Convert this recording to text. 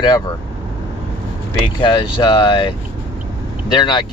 Whatever, because they're not.